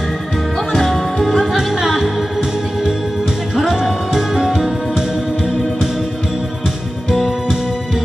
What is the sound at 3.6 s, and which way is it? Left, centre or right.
Music, centre.